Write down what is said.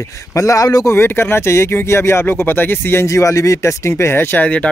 मतलब आप लोगों को वेट करना चाहिए, क्योंकि अभी आप लोगों को पता है कि CNG वाली भी टेस्टिंग पे है शायद ये।